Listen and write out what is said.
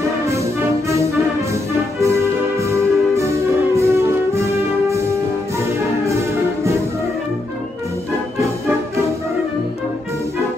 (no speech)